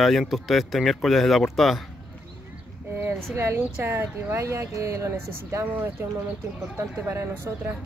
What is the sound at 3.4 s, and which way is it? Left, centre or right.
Speech, right.